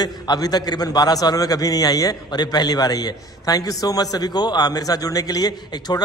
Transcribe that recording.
अभी तक करीबन 12 सालों में कभी नहीं आई है और ये पहली बार आई है। Thank you so much सभी को मेरे साथ जुड़ने के लिए। एक छोटा।